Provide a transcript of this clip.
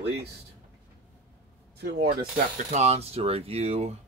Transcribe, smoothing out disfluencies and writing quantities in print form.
Least two more Decepticons to review.